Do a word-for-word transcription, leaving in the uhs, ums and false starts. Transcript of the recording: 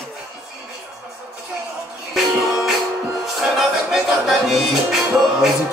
Vas-y.